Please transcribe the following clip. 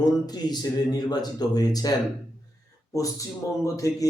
মন্ত্রী হিসেবে নির্বাচিত হয়েছেন। পশ্চিমবঙ্গ থেকে।